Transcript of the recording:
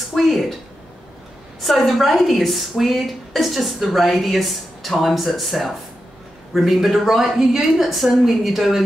Squared. So the radius squared is just the radius times itself. Remember to write your units in when you're doing